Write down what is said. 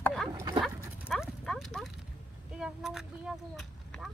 Nữa, nữa. Đó, đó, đó. Kia lông bia kia. Đó.